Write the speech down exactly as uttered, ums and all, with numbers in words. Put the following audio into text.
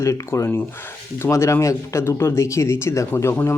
Select করে নিও। তোমাদের আমি একটা দুটো দেখিয়ে দিচ্ছি। দেখো, যখন।